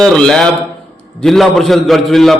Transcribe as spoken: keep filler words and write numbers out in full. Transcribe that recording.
Lab जिल्हा परिषद गडचिरोलीला.